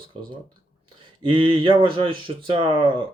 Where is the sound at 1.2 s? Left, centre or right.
Right.